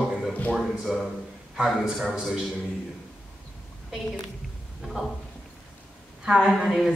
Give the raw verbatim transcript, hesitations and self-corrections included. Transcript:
And the importance of having this conversation in media. Thank you. Nicole? Hi, my name is